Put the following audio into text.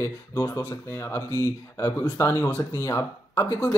दोस्त हो सकते हैं, आपकी कोई उस्तानी हो सकती हैं, आपके कोई।